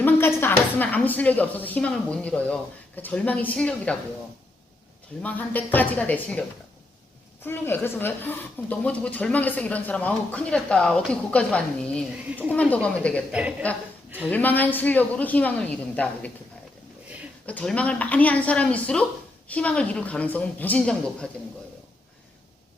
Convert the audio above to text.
절망까지도 안 왔으면 아무 실력이 없어서 희망을 못 이뤄요. 그러니까 절망이 실력이라고요. 절망한 데까지가 내 실력이라고. 훌륭해. 그래서 왜 넘어지고 절망해서 이런 사람, 아우 큰일 났다. 어떻게 거기까지 왔니? 조금만 더 가면 되겠다. 그러니까 절망한 실력으로 희망을 이룬다. 이렇게 봐야 되는 거죠. 그러니까 절망을 많이 한 사람일수록 희망을 이룰 가능성은 무진장 높아지는 거예요.